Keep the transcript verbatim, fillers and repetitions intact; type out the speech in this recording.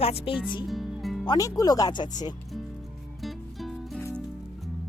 গাছ পেয়েছি, অনেকগুলো গাছ আছে।